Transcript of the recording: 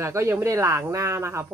ก็ยังไม่ได้ล้างหน้านะคะ